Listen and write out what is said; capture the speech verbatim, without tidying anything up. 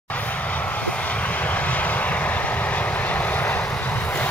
(no speech)